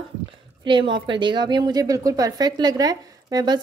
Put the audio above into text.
Flame of कर देगा। अब ये मुझे बिल्कुल परफेक्ट लग रहा है। मैं बस